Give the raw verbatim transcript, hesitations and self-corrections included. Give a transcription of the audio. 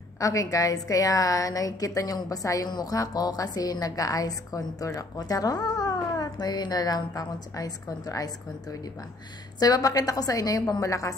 Okay guys, kaya nakikita niyong basa yung mukha ko kasi nag-ice contour ako. Charot! May nalaman pa akong ice contour, ice contour, di ba? So, ipapakita ko sa inyo yung pangmalakas.